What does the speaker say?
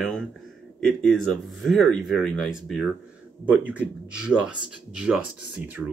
It is a very, very nice beer, but you could just see through.